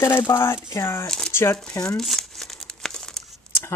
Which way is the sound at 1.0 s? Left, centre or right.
Centre.